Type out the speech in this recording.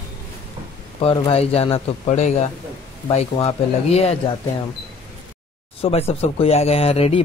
पर भाई जाना तो पड़ेगा। बाइक वहाँ पे लगी है, जाते हैं हम। सो भाई सब कोई आ गए हैं रेडी।